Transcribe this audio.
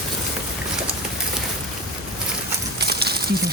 พี่